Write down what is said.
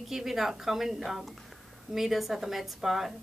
Giving out, come and meet us at the MedSpa.